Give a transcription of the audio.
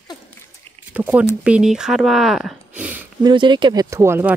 ทุกคนปีนี้คาดว่า ไม่รู้จะได้เก็บเห็ดถั่วหรือเปล่า